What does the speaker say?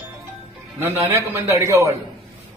నన్ను అనేక మంది అడిగేవాళ్ళు.